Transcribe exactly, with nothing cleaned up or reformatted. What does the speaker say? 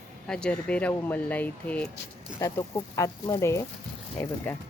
हा जरबेरा उमलला इथे. आता तो खूप आतमध्ये आहे. हे बघा.